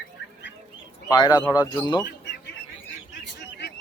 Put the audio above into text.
পায়রা ধরার জন্য।